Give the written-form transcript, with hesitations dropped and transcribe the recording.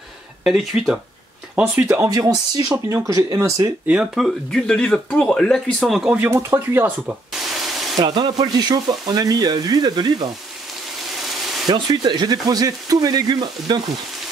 Elle est cuite. Ensuite, environ 6 champignons que j'ai émincés et un peu d'huile d'olive pour la cuisson, donc environ 3 cuillères à soupe. Voilà, dans la poêle qui chauffe, on a mis l'huile d'olive. Et ensuite, j'ai déposé tous mes légumes d'un coup.